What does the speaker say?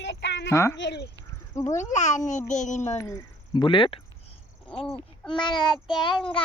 हां. बुलेट आणून दिली मम्मी. बुलेट. मला ते.